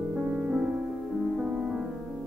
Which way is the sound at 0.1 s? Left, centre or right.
Centre.